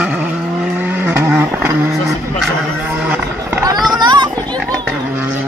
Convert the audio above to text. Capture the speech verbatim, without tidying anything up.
Ça, c'est du passage. Alors là, c'est du bon.